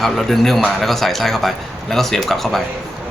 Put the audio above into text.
ครับเราดึงเนื่องมาแล้วก็ใส่ไส้เข้าไป แล้วก็เสียบกลับเข้าไป